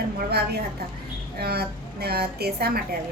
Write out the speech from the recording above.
મળવા આવ્યા હતા, તે શા માટે આવ્યા?